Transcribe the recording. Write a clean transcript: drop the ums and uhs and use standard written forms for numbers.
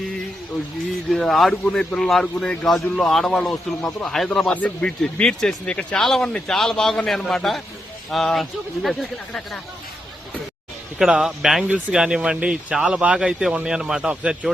ఈ ఆడుకునే పిల్లలు ఆడుకునే గాజుల్లో ఆడవాళ్ళ వస్తువులు మాత్రం హైదరాబాద్ ని బీట్ చేసి బీట్ చేసింది. ఇక్కడ చాలా ఉన్నాయి, చాలా బాగున్నాయి అనమాట. ఇక్కడ బ్యాంగిల్స్ కానివ్వండి, చాలా బాగా అయితే ఉన్నాయి అనమాట. ఒకసారి.